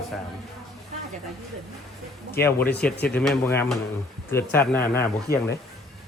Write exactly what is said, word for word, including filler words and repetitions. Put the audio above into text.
สาม แก้วบ่ได้เช็ดเช็ดให้แม่นบ่งามมันน่ะเกิดชาติหน้าหน้าบ่เคียงเลย.